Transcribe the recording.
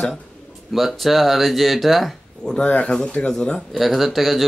বাচ্চা। আর এই যে এটা, ওটা 1000 টাকা জোড়া। 1000 টাকা।